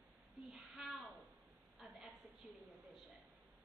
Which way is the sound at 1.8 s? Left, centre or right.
Centre.